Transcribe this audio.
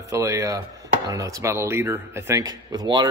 Fill a, I don't know, it's about a liter, I think, with water.